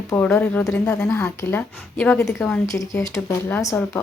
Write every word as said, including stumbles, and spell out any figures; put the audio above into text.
Powder ಇರೋದ್ರಿಂದ ಅದನ್ನು ಹಾಕಿಲ್ಲ. ಇವಾಗ ಇದಕ್ಕೆ ಒಂದು ಚಿಟಿಕೆಯಷ್ಟು ಬೆಲ್ಲ, ಸ್ವಲ್ಪ.